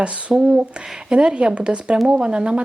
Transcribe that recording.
Красу. Енергія буде спрямована на